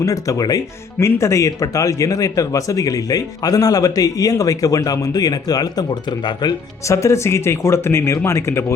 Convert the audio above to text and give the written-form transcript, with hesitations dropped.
முன்னெடுத்த வேளை மின்தடை ஏற்பட்டால் ஜெனரேட்டர் வசதிகள் இல்லை, அதனால் அவற்றை இயங்க வைக்க வேண்டாம் என்று எனக்கு அழுத்தம் கொடுத்திருந்தார்கள். சத்திர சிகிச்சை கூடத்தினை நிர்மாணிக்கின்ற போது